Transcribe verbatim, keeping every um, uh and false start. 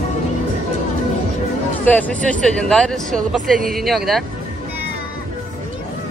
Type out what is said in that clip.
Что, все сегодня, да, решила? Последний денек, да? Да.